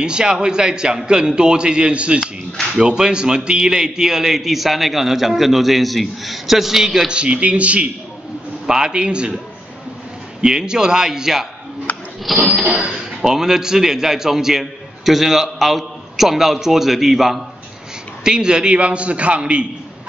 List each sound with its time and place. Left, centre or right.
0.0 s a man's voice: centre
7.1 s a man's voice: right
8.6 s a man's voice: centre
10.4 s a man's voice: centre
11.9 s a sound: left
12.4 s a man's voice: centre
12.9 s a man's voice: centre
18.2 s a man's voice: centre